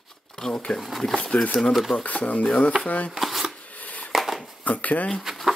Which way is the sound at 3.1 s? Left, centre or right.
Centre.